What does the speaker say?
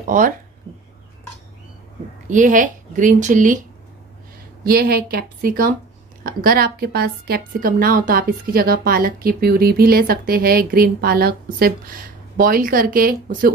और ये है ग्रीन चिल्ली, ये है कैप्सिकम। अगर आपके पास कैप्सिकम ना हो तो आप इसकी जगह पालक की प्यूरी भी ले सकते हैं। ग्रीन पालक उसे बॉईल करके उसे